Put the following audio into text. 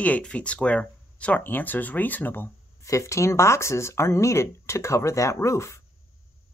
Feet square, so our answer is reasonable. 15 boxes are needed to cover that roof.